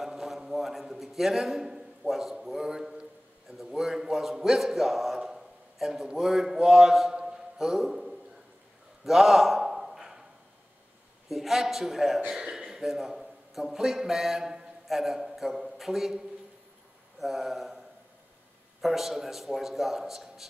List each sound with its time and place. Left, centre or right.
0.0 s a sound: centre
2.4 s a man's voice: centre
9.0 s a sound: centre
11.2 s a man's voice: centre
17.2 s a man's voice: centre
18.8 s a man's voice: centre